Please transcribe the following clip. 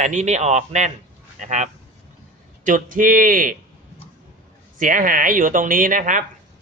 แต่นี่ไม่ออกแน่นนะครับ จุดที่ เสียหายอยู่ตรงนี้นะครับ